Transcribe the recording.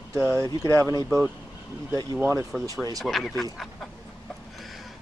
If you could have any boat that you wanted for this race, what would it be?